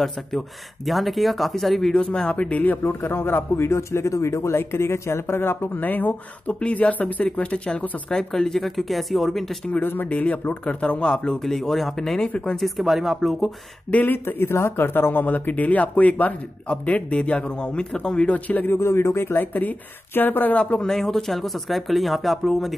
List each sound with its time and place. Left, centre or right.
0.8 s speech: centre
2.0 s speech: centre
2.3 s speech: left
2.8 s a man's voice: left
4.6 s a man's voice: left
5.8 s speech: left; by 9.4 s centre
9.8 s speech: left; by 11.3 s centre
11.4 s speech: centre
14.0 s speech: left
18.7 s speech: left
20.8 s speech: centre